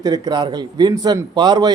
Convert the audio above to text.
இருக்கிறார்கள். வின்சென்ட் பார்வை.